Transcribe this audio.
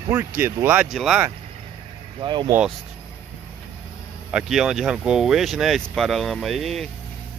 Por quê? Do lado de lá, já eu mostro. Aqui é onde arrancou o eixo, né? Esse paralama aí.